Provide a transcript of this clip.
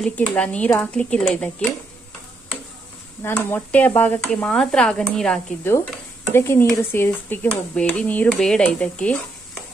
ನೀರು ಹಾಕ್ಲಿಕ್ಕಿಲ್ಲ ಇದಕ್ಕೆ. ನಾನು ಮೊಟ್ಟೆಯ ಭಾಗಕ್ಕೆ ಮಾತ್ರ ಆಗ ನೀರು ಹಾಕಿದ್ದು, ಇದಕ್ಕೆ ನೀರು ಸೇರಿಸಲಿಕ್ಕೆ ಹೋಗಬೇಡಿ, ನೀರು ಬೇಡ ಇದಕ್ಕೆ.